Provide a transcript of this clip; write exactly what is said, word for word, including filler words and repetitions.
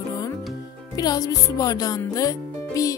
Biraz bir su bardağında bir